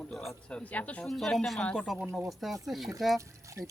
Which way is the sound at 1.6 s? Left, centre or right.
Centre.